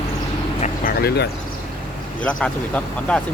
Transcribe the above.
มากันเรื่อยๆอยู่ราคา Civic ครับ Honda Civic.